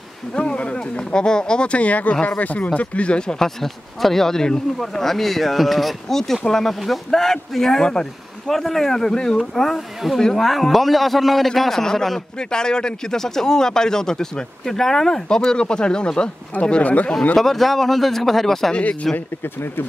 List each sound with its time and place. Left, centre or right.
0.4 s speech: left
16.8 s speech: left
17.4 s speech: centre
18.7 s speech: left